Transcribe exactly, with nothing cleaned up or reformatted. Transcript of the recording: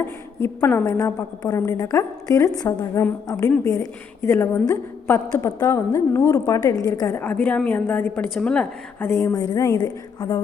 இப்போ நம்ம என்ன பார்க்க போகிறோம் அப்படின்னாக்கா திருச்சதகம் அப்படின்னு பேர். இதில் வந்து பத்து பத்தாக வந்து நூறு பாட்டு எழுதியிருக்காரு. அபிராமி அந்தாதி படித்தோம்ல, அதே மாதிரி தான் இது. அதாவது.